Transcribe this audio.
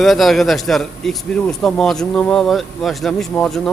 Evet arkadaşlar, X1 usta macunlama başlamış. Macunlama.